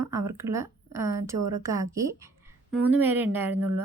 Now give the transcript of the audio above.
അവർക്കുള്ള ചോറൊക്കെ ആക്കി. 3 പേരെ ഉണ്ടായിരുന്നുള്ളൂ.